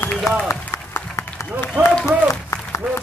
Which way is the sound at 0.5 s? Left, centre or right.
Left.